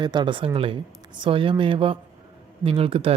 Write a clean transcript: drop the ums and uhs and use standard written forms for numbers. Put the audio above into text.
തടസ്സങ്ങളെ സ്വയമേവ നിങ്ങൾക്ക്.